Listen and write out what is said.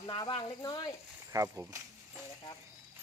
นาบ้างเล็กน้อย ครับผม นี่นะครับ